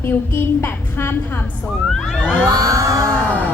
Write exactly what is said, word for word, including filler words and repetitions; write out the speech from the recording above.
บิวกิ้นแบบข้าม time zone ว้าว